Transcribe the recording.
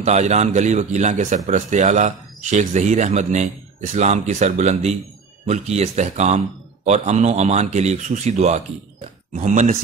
ताजरान गली वकीलां के सरपरस्त आला शेख ज़हीर अहमद ने इस्लाम की सरबुलंदी, मुल्की इस्तेहकाम और अमन व अमान के लिए खुसूसी दुआ की। मोहम्मद।